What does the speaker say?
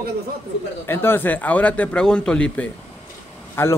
Entonces, ahora te pregunto, Lipe, a los